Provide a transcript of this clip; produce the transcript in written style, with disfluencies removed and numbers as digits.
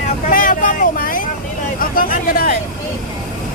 แม่เอากล้องหนูไหม เอากล้องอันก็ได้